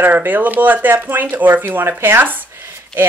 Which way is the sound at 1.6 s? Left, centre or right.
Right.